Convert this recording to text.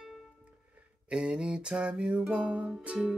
Anytime you want to.